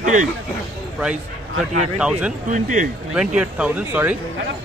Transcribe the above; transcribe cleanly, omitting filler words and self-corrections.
Price 38,000. 28. 28,000, sorry.